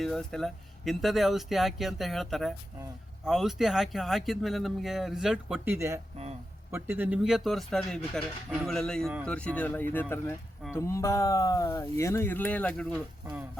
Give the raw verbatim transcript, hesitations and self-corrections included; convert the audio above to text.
ವ್ಯವಸ್ಥೆ ಇಲ್ಲ, ಇಂಥದ್ದೇ ಔಷಧಿ ಹಾಕಿ ಅಂತ ಹೇಳ್ತಾರೆ. ಹ್ಮ್. ಆ ಔಷಧಿ ಹಾಕಿ ಹಾಕಿದ್ಮೇಲೆ ನಮಗೆ ರಿಸಲ್ಟ್ ಕೊಟ್ಟಿದೆ. ಹ್ಮ್. ಕೊಟ್ಟಿದೆ, ನಿಮಗೆ ತೋರಿಸ್ತಾ ಇದೀವಿ. ಬೇಕಾದ್ರೆ ಗಿಡಗಳೆಲ್ಲ ಇದು ತೋರಿಸಿದೇವಲ್ಲ, ಇದೇ ಥರನೇ. ತುಂಬಾ ಏನೂ ಇರಲೇ ಇಲ್ಲ ಗಿಡಗಳು. ಹ್ಮ್.